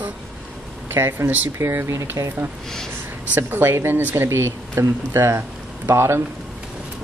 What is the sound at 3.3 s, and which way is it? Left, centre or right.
Speech, right.